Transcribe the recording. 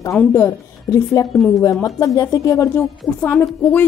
Counter reflect move है, मतलब जैसे कि अगर जो सामने कोई।